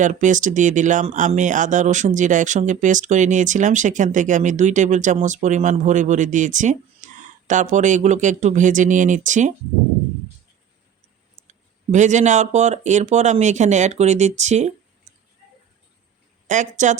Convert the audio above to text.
Paste দিয়ে দিলাম। আমি আদা রসুন জিরা একসঙ্গে পেস্ট করে নিয়েছিলাম, সেখান থেকে আমি 2 টেবিল চামচ পরিমাণ ভরে ভরে দিয়েছি। তারপরে এগুলোকে একটু ভেজে নিয়ে নিচ্ছি। ভেজে নেওয়ার পর এরপর আমি এখানে অ্যাড করে দিচ্ছি 1 চা।